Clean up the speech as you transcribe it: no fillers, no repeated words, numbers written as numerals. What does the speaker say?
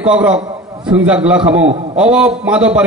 Kokrok swngjak glak khamo. Obo Madhab.